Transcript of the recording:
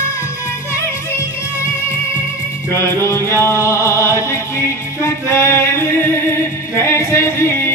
करो यार की कदर जैसे भी।